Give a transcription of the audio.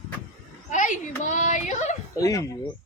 Ay, bayo. Ay.